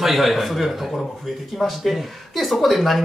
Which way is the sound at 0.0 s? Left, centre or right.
Centre.